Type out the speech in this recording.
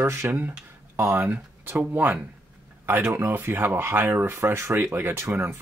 On to 1. I don't know if you have a higher refresh rate, like a 240